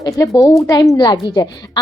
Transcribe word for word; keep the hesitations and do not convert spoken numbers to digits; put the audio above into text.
એટલે બહુ ટાઈમ લાગી જાય.